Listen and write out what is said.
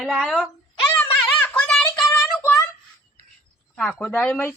લાયો. એટલે મારે આખો દાડી કરવાનું કોમ. આખો દાડી.